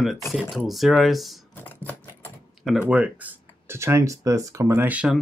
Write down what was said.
And it's set to all zeros and it works. To change this combination,